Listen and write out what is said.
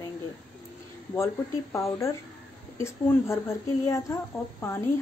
करेंगे। Wall putty powder spoon भर भर के लिया था और पानी।